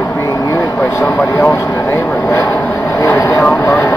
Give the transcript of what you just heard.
Being used by somebody else in the neighborhood, they would download.